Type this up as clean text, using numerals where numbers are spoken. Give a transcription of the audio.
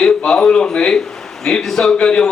బావులు ఉన్నాయి, నీటి సౌకర్యం.